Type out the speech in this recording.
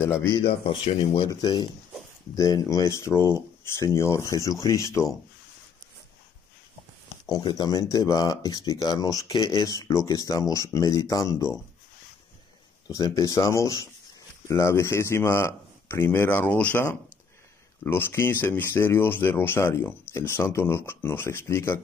De la vida, pasión y muerte de nuestro Señor Jesucristo. Concretamente va a explicarnos qué es lo que estamos meditando. Entonces empezamos la 21ª rosa, los 15 misterios del Rosario. El santo nos explica.